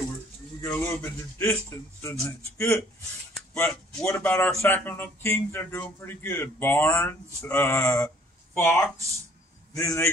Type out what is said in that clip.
We got a little bit of distance, and that's good. But what about our Sacramento Kings? They're doing pretty good. Barnes, Fox. Then they